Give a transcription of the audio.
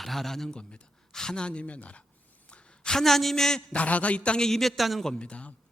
나라라는 겁니다. 하나님의 나라. 하나님의 나라가 이 땅에 임했다는 겁니다.